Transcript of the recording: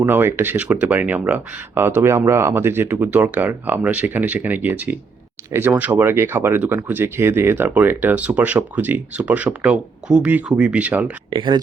কোনাও একটা শেষ করতে পারিনি আমরা। তবে আমরা আমাদের যেটুকু দরকার আমরা সেখানে সেখানে গিয়েছি। এই যেমন সবার আগে খাবারের দোকান খুঁজে খেয়ে দিয়ে তারপরে একটা সুপার শপ খুঁজি। সুপার শপটাও খুবই খুবই বিশাল। এখানে।